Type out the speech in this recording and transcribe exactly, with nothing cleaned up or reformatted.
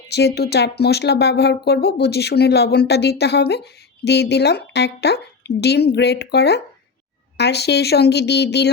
যেহেতু চাট মশলা ব্যবহার করব, বুঝে শুনে লবণটা দিতে হবে। দিয়ে দিলাম একটা ডিম গ্রেট করা, আর সেই সঙ্গে দিয়ে দিলাম।